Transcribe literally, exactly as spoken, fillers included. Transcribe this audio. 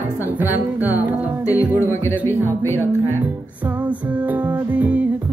संक्रांत का मतलब तिल गुड़ वगैरह भी यहाँ पे रखा है।